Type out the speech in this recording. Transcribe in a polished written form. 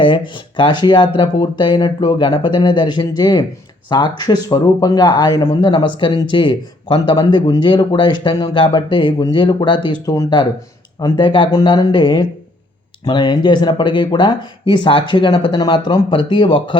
కాశీయాత్ర పూర్తయినట్లు గణపతిని దర్శించి సాక్షి స్వరూపంగా ఆయన ముందు నమస్కరించి, కొంతమంది గుంజేలు కూడా ఇష్టంగా కాబట్టి గుంజేలు కూడా తీస్తూ ఉంటారు. అంతేకాకుండానండి మనం ఏం చేసినప్పటికీ కూడా ఈ సాక్షి గణపతిని మాత్రం ప్రతి ఒక్కరు.